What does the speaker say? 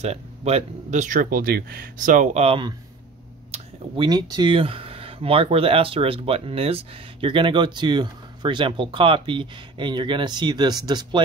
It, but this trick will do. So we need to mark where the asterisk button is. You're going to go to, for example, copy, and you're going to see this display.